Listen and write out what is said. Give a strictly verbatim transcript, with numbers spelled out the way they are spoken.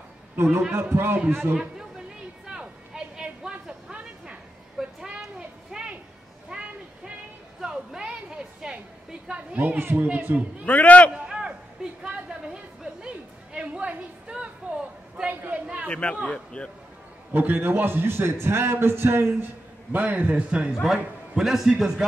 No, no, not probably so. I, I do believe so. And, and once upon a time, but time has changed. Time has changed, so man has changed because he has Romans twelve and been two. Bring it out. The earth because of his belief and what he stood for. They did not Yeah, Mal- want. yep, yep. Okay, now watch this. You said time has changed, man has changed, right? But let's see, does God